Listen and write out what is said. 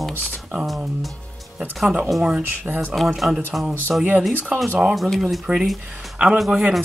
That's kind of orange, that has orange undertones. So yeah, these colors are all really, really pretty. I'm gonna go ahead and